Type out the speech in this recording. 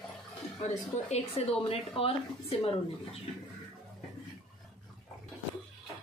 और इसको 1 से 2 मिनट और सिमर होने दीजिए।